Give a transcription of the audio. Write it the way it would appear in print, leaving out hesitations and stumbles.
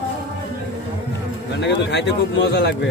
গানটা কিন্তু খাইতে খুব মজা লাগবে।